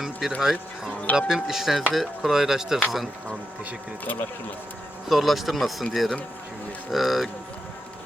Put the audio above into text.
Bir hayır. Rabbim işlerinizi kolaylaştırsın. Amin. Teşekkür ederim. Zorlaştırmasın. Zorlaştırmasın diyelim.